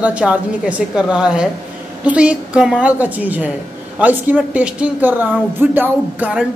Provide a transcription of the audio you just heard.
Charging कैसे कर रहा है। दोस्तों ये कमाल का चीज़ है और इसकी मैं टेस्टिंग कर रहा हूँ विदाउट गारंटी।